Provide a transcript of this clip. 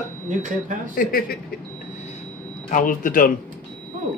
Nuclear power station. How was the done? Oh.